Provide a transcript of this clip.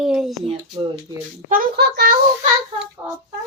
અહીંયા બહુ ગયેલું. પંખો કાવું કા.